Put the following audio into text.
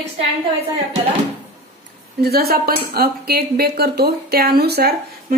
एक स्टँड ठेवायचा आहे आपल्याला, म्हणजे जसं आपण केक बेक करतो त्यानुसार.